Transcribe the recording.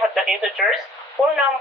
Have the integers, whole numbers.